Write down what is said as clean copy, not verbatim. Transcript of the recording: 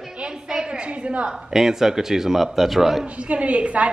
And Soka chews them up. And Soka chews them up, that's right. She's going to be excited.